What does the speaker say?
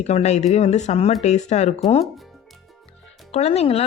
வேண்டாம், இதுவே வந்து செம்ம டேஸ்ட்டாக இருக்கும். குழந்தைங்கள்லாம்.